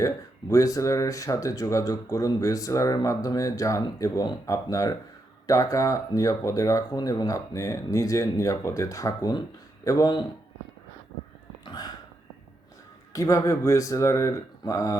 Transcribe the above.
বুয়েসেলারের সাথে যোগাযোগ করুন, বুয়েসেলারের মাধ্যমে যান এবং আপনার টাকা নিরাপদে রাখুন এবং আপনি নিজে নিরাপদে থাকুন। এবং কিভাবে বুয়েসেলারের